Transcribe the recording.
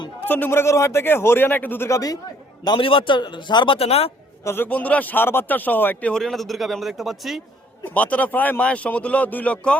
চন্ডিমুড়া গরু হাট থেকে হরিয়ানা একটা দুধের গাভী, দামরি বাচ্চা, ষাঁড় বাচ্চা না দর্শক বন্ধুরা, ষাঁড় বাচ্চা সহ একটি হরিয়ানা দুধের গাভী আমরা দেখতে পাচ্ছি। বাচ্চাটা প্রায় মায়ের সমতুল্য 2 লক্ষ।